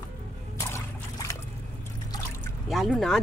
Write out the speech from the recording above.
আলু না।